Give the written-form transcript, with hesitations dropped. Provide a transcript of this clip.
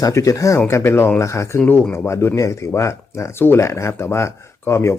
3.75 ของการเป็นรองราคาครึ่งลูกนะวาดุสเนี่ยถือว่านะสู้แหละนะครับ แต่ว่าก็มีโอ